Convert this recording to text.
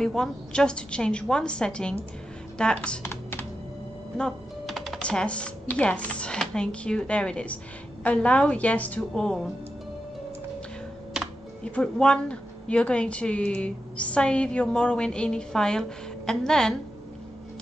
We want just to change one setting that, not test, yes, thank you, there it is. Allow yes to all. You put one, you're going to save your Morrowind ini file, and then